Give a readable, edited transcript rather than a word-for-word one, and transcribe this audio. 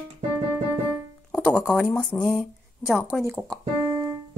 音が変わりますね。じゃあ、これでいこうか。